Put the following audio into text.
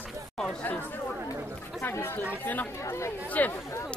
Også tak med kvinder. Chef.